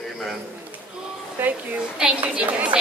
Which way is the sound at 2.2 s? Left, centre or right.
Right.